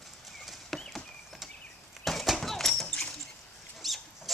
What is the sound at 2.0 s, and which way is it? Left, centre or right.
Horse, centre.